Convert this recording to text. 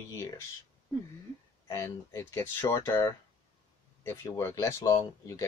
Years. And it gets shorter. If you work less long, you get.